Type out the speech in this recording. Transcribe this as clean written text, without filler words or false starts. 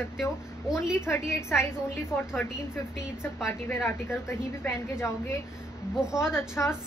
सकते हो। Only 38 size, only for 1350। It's a party wear article, कहीं भी पहन के जाओगे बहुत अच्छा।